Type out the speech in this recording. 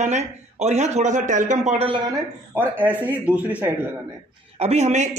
है और यहाँ थोड़ा सा टैल्कम पाउडर लगाना है और ऐसे ही दूसरी साइड लगाना है। अभी हमें।